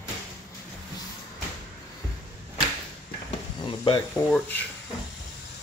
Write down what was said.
On the back porch.